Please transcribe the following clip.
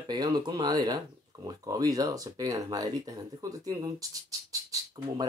Pegando con madera, como escobilla, se pegan las maderitas entre juntas, tienen un como.